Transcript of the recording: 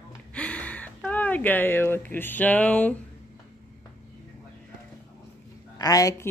Ai, Gael, aqui o chão. Aí aqui.